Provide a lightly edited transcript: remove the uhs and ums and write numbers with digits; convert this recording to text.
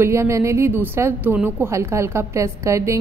लिया मैंने ली, दूसरा, दोनों को हल्का हल्का प्रेस कर देंगे।